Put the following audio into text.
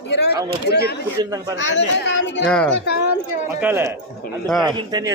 அவங்க குடிச்சிருந்தாங்க பாருங்க தண்ணி. மக்கால அந்த பேக்கிங் தண்ணி.